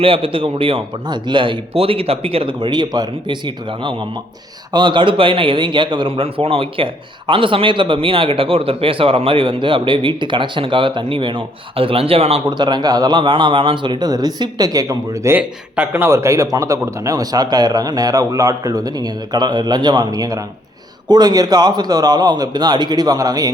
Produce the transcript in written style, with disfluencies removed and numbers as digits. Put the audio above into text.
பிள்ளையா பெற்றுக்க முடியும் அப்படின்னா, இல்லை இப்போதைக்கு தப்பிக்கிறதுக்கு வழியை பாருன்னு பேசிகிட்டு இருக்காங்க அவங்க அம்மா. அவங்க கடுப்பாகி நான் எதையும் கேட்க விரும்பலன்னு ஃபோனை வைக்க, அந்த சமயத்தில் இப்போ மீனா கிட்டக்க ஒருத்தர் பேச வர மாதிரி வந்து அப்படியே வீட்டு கனெக்ஷனுக்காக தண்ணி வேணும், அதுக்கு லஞ்சம் வேணாம் கொடுத்துட்றாங்க, அதெல்லாம் வேணாம் வேணாம்னு சொல்லிட்டு அந்த ரிசிப்டை கேட்கும் பொழுதே டக்குன்னு அவர் கையில் பணத்தை கொடுத்தோன்னே அவங்க ஷாக் ஆயிடுறாங்க. நேராக உள்ள ஆட்கள் வந்து நீங்கள் லஞ்சம் வாங்கினீங்கிறாங்க. கூட இங்கே இருக்க ஆஃபீஸில் ஒரு ஆளும் அவங்க இப்படி தான் அடிக்கடி வாங்குறாங்க.